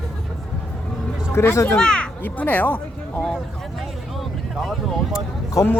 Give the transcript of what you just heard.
그래서 좀 이쁘네요. 건물.